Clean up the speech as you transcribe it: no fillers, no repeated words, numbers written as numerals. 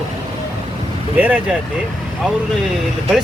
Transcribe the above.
ಬೇರೆ ಜಾತಿ ಅವ್ರನ್ನ ಇಲ್ಲಿ.